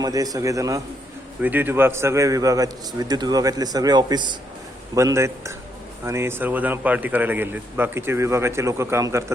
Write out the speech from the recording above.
मध्ये सगळेजण विद्युत विभाग, सगळे विभागात, विद्युत विभागातले सगळे ऑफिस बंद आहेत आणि सर्वजण पार्टी करायला गेले. बाकीचे विभागाचे लोक काम करतात.